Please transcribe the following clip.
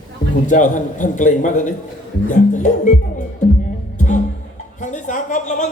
คุณเจ้าท่านเกรงมากเลยนี่อยากจะ ครั้งที่สามครับรางวัล